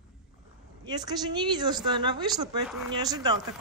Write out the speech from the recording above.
Я, скажи, не видел, что она вышла, поэтому не ожидал такого.